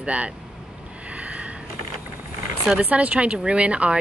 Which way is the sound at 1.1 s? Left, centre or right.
Right.